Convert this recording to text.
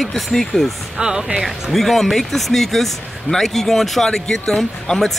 The sneakers. Oh, okay, gotcha. We gonna make the sneakers. Nike gonna try to get them. I'm gonna.